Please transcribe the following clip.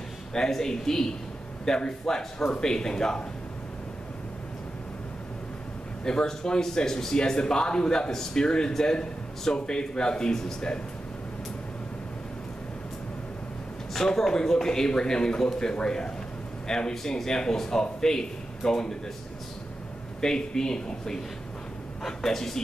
That is a deed that reflects her faith in God. In verse 26, we see, as the body without the spirit is dead, so faith without deeds is dead. So far, we've looked at Abraham, we've looked at Rahab, and we've seen examples of faith going the distance, faith being complete. As you see